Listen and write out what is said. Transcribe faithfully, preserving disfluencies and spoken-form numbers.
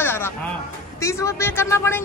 जा रहा। हाँ। तीस रुपए पे करना पड़ेंगे।